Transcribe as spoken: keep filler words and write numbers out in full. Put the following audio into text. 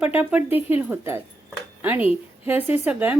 पटापट देखील होतात आणि हे असे सगळ्या.